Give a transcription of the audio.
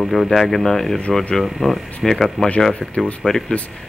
Daugiau degina ir, žodžiu, nu, esmė, kad mažiau efektyvus variklis.